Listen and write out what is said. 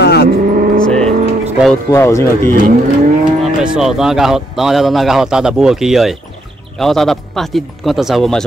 Certo. Vamos para outro curralzinho aqui. Ó, pessoal, dá uma olhada na garrotada boa aqui, ó. Garrotada a partir de quantas arrobas mais ou